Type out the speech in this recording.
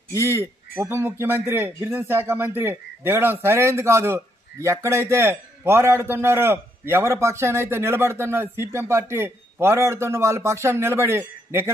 ఈ ఉప ముఖ్యమంత్రి, గిరిజన శాఖ మంత్రి దిగడం సరైనది కాదు. ఎక్కడైతే పోరాడుతున్నారో, ఎవరి పక్షానైతే నిలబడుతున్నారో, సిపిఎం పార్టీ పోరాడుతున్న వాళ్ళ పక్షాన్ని నిలబడి.